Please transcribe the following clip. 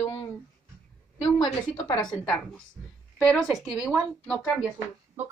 Un mueblecito para sentarnos. Pero se escribe igual, no cambia.